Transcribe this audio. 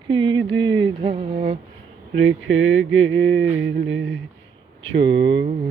কি দ্বিধা রেখে গেলে।